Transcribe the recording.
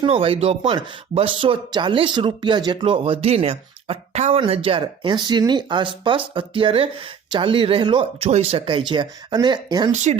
વાયદો પણ 240 રૂપિયા જેટલો વધીને 58,080ની આસપાસ અત્યારે ચાલી રહેલો જોઈ શકાય છે. અને એનસી.